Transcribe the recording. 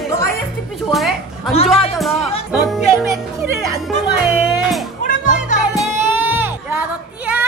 너 ISTP 좋아해? 안 좋아하잖아. 너 때문에 T를 안 좋아해. 오랜만이다. 너 때문에. 야, 너 T야?